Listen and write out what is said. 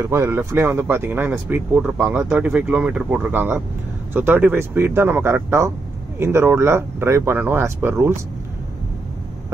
இருக்கும். இதில் லெஃப்ட்லேயே வந்து பார்த்தீங்கன்னா இந்த ஸ்பீட் போட்டிருப்பாங்க, 35 கிலோமீட்டர் போட்டிருக்காங்க. ஸோ 35 ஸ்பீட் தான் நம்ம கரெக்டாக இந்த ரோடில் டிரைவ் பண்ணணும் as per rules.